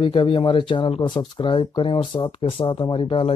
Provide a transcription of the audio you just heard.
कभी हमारे चैनल को सब्सक्राइब करें और साथ के साथ हमारी बेल।